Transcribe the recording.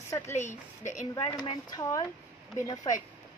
Thirdly, the environmental benefit.